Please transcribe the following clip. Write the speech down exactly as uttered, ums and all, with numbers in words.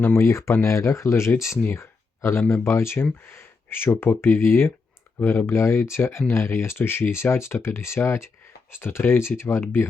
На моїх панелях лежить сніг, але ми бачимо, що по P V виробляється енергія сто шістдесят, сто п'ятдесят, сто тридцять ват.